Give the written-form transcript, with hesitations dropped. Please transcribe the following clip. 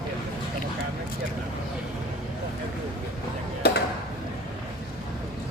กรรมการไม่เครียดหนัก ต้องให้ลูกอย่างเงี้ย